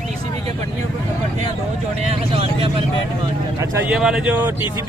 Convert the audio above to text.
TCB के पट्टे हैं, दो जोड़े हैं, 1000 रुपया पर पेयर डिमांड कर। अच्छा, ये वाले जो टीसीबी।